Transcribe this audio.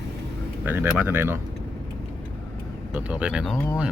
ไปจังไดมาจังไดเนาะ ตัวไปจังไดเนาะ